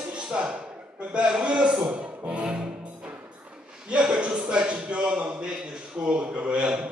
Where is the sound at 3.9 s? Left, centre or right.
Right.